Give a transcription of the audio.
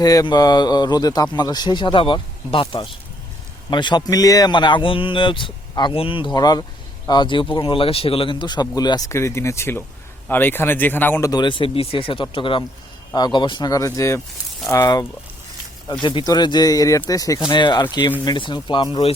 রোদে তাপমাত্রা, সেই সাথে আবার বাতাস, মানে সব মিলিয়ে মানে আগুন আগুন ধরার যে উপকরণগুলো লাগে সেগুলো কিন্তু সবগুলো আজকের এই দিনে ছিল। আর এখানে যেখানে আগুনটা ধরেছে বিসিএস চট্টগ্রাম গবেষণাগারের যে ভিতরে যে এরিয়াতে, সেখানে আর কি মেডিসিনাল প্লান্ট রয়েছে।